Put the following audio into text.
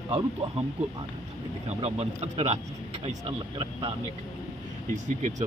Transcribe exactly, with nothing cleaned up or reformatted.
और तो हमको आना था, देखिए हमारा मन था तो राजनीति का ऐसा लग रहा था आने का, इसी के चलते।